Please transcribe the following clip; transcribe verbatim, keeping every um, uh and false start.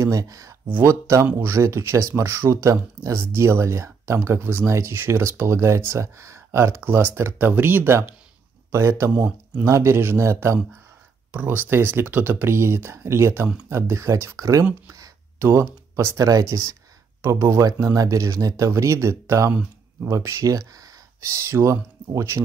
Вот там уже эту часть маршрута сделали. Там, как вы знаете, еще и располагается арт-кластер Таврида. Поэтому набережная там просто, если кто-то приедет летом отдыхать в Крым, то постарайтесь побывать на набережной Тавриды. Там вообще все очень.